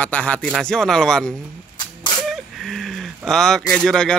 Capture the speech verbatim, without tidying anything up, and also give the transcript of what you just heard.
Patah hati nasional, Wan. Oke, juragan.